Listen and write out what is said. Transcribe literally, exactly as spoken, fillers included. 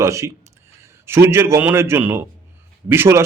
রাশি। সূর্যের গমনের জন্য বৃষরাশি।